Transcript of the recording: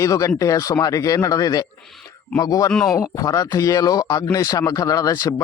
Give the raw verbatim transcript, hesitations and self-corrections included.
ಐದು ಗಂಟೆಯ ಸುಮಾರಿಗೆ ನಡೆದಿದೆ. ಮಗುವನ್ನು ಹೊರತೆಗೆಯಲು ಅಗ್ನಿಶಾಮಕ ದಳದ ಸಿಬ್ಬಂದಿ.